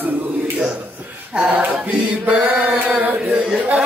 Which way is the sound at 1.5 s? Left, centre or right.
Right.